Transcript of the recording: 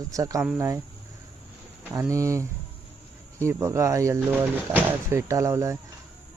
काम नाही. आणि ही बघा येल्लोवाली काय फेटा लावलाय.